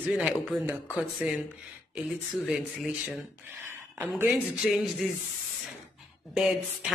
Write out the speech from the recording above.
When I open the curtain, a little ventilation. I'm going to change this bed.